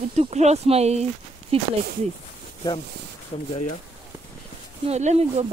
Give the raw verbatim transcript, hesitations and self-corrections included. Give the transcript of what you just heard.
To cross my feet like this. Come, come, Gaia. No, let me go back.